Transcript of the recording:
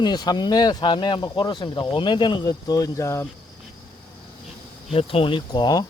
3매, 4매 한번 고르습니다. 5매 되는 것도 이제 몇 통은 있고.